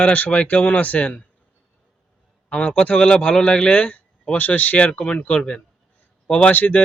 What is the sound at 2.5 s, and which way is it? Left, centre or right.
A man's voice, left.